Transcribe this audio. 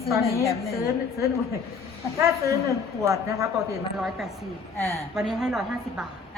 ตอนนี้ ซื้อหนึ่งแถมหนึ่ง ซื้อถ้าซื้อ1ขวดนะคะปกติมัน180วันนี้ให้150 บาท